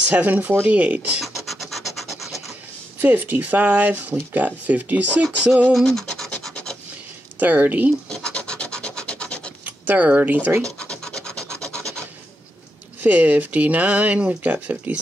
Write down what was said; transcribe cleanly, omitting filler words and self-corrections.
748. 55, we've got 56 of them. 30, 33, 59, we've got 56.